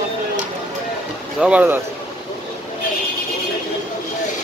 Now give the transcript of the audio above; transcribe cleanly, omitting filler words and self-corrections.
जबरदस्त।